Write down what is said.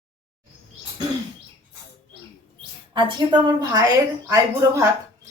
আজকে তো আমার ভাইয়ের আইবুড়ো ভাত।